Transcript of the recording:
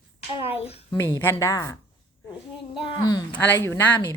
อะไร หมีแพนด้า หมีแพนด้า อืม อะไรอยู่หน้าหมี